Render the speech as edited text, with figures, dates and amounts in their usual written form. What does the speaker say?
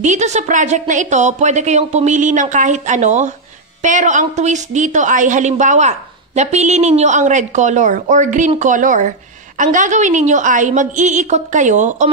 Dito sa project na ito, pwede kayong pumili ng kahit ano, pero ang twist dito ay halimbawa, napili ninyo ang red color or green color. Ang gagawin ninyo ay mag-iikot kayo o